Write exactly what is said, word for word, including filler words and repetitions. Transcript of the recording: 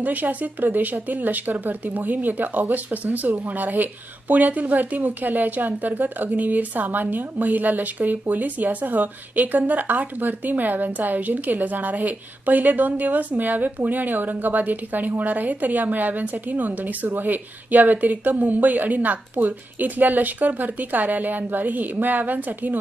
केंद्रशासित प्रदेशातील लष्कर भरती मोहीम येत्या ऑगस्टपासून सुरू होणार आहे. पुण्यातील भरती मुख्यालयाच्या अंतर्गत अग्निवीर सामान्य, महिला लष्करी पोलीस यासह एकंदर आठ भरती मेळाव्यांचं आयोजन केलं जाणार आहे. पहिले दोन दिवस मेळावे पुणे आणि औरंगाबाद या ठिकाणी होणार आहे, तर या मेळाव्यांसाठी नोंदणी सुरू आहे. या व्यतिरिक्त मुंबई आणि नागपूर इथल्या लष्कर भरती कार्यालयांद्वारेही मेळाव्यांसाठी.